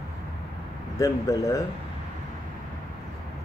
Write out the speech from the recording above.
Dembele.